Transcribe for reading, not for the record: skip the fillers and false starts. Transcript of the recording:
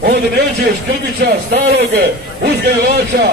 Od Neđe Škrbića, starog uzgajivača.